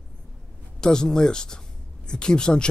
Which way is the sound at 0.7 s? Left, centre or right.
Centre.